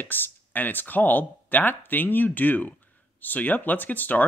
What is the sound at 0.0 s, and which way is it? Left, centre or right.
Speech, left.